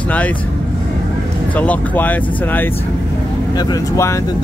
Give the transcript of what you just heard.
Night. It's a lot quieter tonight. Everyone's winding.